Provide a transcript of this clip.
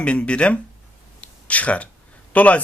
Bin birim çıkar. Dolayısıyla